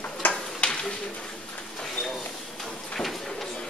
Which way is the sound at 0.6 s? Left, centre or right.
Left.